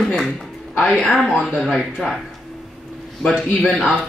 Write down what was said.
Him, I am on the right track. But even after